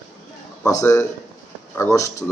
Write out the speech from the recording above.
5 August.